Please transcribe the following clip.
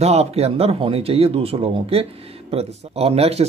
आपके अंदर होनी चाहिए दूसरे लोगों के प्रति। और नेक्स्ट।